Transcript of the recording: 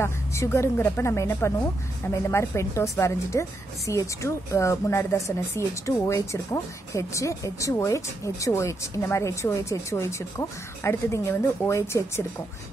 சுகருங்கிறப்ப நம்ம என்ன பண்ணுவோம், நம்ம இந்த மாதிரி பென்டோஸ் வரைஞ்சிட்டு CH2 முன்னாடி தான் சொன்னேன் CH2OH இருக்கும், H HOH HOH இந்த மாதிரி HOH HOH இருக்கும். அடுத்தது இங்கே வந்து OHH இருக்கும்.